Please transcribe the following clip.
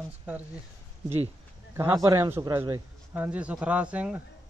नमस्कार जी। जी, कहाँ पर हैं हम सुखराज भाई? हाँ जी, सुखराज सिंह।